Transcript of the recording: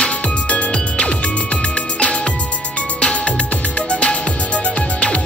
(no speech)